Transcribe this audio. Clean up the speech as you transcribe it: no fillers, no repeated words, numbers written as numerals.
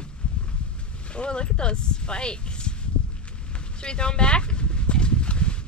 Oh, look at those spikes. Should we throw them back?